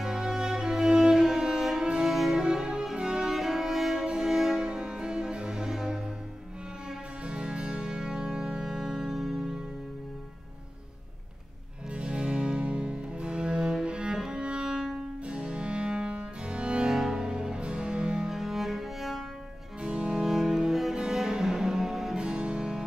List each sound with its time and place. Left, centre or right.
0.0 s violin: centre
1.9 s music: centre
2.1 s music: centre
2.4 s music: centre
7.2 s music: right
11.9 s music: right
15.2 s music: right
16.8 s music: centre
19.8 s music: right
20.2 s music: centre
22.2 s music: right